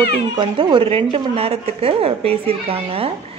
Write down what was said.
போட்டிங்க்கு வந்து ஒரு 2 மணி நேரத்துக்கு பேசியிருக்காங்க.